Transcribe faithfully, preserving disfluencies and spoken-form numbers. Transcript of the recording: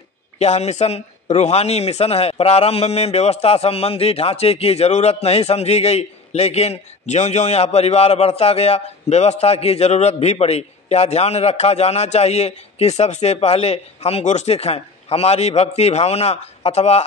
यह मिशन रूहानी मिशन है। प्रारंभ में व्यवस्था संबंधी ढांचे की ज़रूरत नहीं समझी गई, लेकिन ज्यों-ज्यों यह परिवार बढ़ता गया, व्यवस्था की ज़रूरत भी पड़ी। यह ध्यान रखा जाना चाहिए कि सबसे पहले हम गुरसिख हैं। हमारी भक्ति भावना अथवा।